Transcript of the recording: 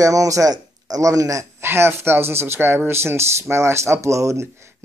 I'm almost at 11,500 subscribers since my last upload.